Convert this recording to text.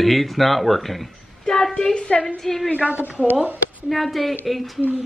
The heat's not working. Dad, day 17 we got the pole. Now day 18.